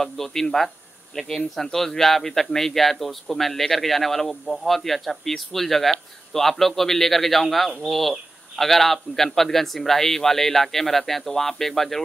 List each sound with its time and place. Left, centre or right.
0.0 s speech: centre